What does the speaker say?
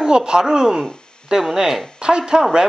태국어 발음 때문에 타이탄.